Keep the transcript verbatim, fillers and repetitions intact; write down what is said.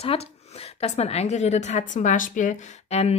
hat, dass man eingeredet hat, zum Beispiel, ähm,